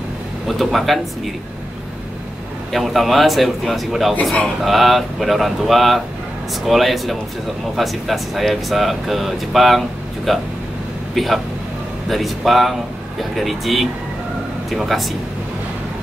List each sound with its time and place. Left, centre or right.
0.5 s speech: centre
2.7 s speech: centre